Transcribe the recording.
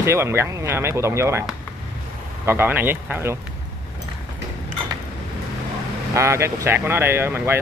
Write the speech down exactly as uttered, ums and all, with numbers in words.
Xíu mình gắn mấy phụ tùng vô các bạn. Còn còn cái này nhé, tháo luôn. À, cái cục sạc của nó đây mình quay.